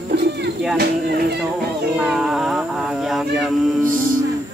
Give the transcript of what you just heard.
Jien song yiem.